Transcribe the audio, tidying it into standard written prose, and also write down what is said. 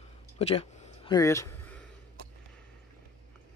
But yeah, there he is.